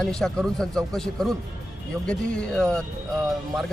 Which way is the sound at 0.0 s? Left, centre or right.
Centre.